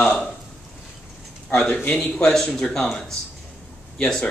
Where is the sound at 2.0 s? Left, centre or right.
Centre.